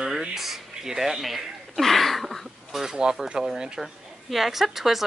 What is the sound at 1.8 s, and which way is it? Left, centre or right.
A woman's voice, centre.